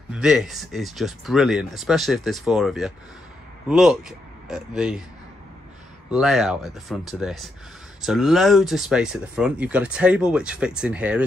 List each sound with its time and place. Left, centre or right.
0.1 s speech: centre
6.1 s speech: centre